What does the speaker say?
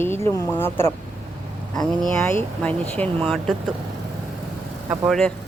വെയിലും മാത്രം. അങ്ങനെയായി മനുഷ്യൻ മടുത്തു. അപ്പോൾ.